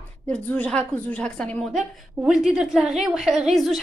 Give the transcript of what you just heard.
درت زوج هاك وزوج هاك ثاني موديل. ولدي درت له غير زوج.